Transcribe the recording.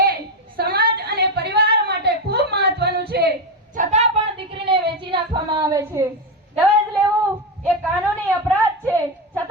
સમાજ અને પરિવાર માટે ખૂબ મહત્વનું છે, છતાં પણ દીકરીને વેચી નાખવામાં આવે છે. દહેજ લેવું એ કાનૂની અપરાધ છે, છતાં.